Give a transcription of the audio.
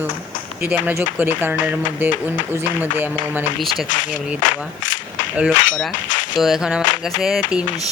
যদি আমরা যোগ করি, কারণ এর মধ্যে উজির মধ্যে এমন মানে 20টা থাকে আর কি দেওয়া লোড করা। তো এখন আমাদের কাছে 3।